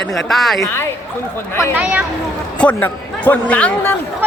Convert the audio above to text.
เหนือใต้ คนไหนอะ คนนะคนนี้ ตังนั่น